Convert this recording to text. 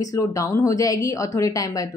Slow down हो जाएगी और थोड़े टाइम बाद।